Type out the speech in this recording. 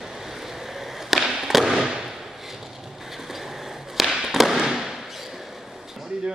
What are you doing?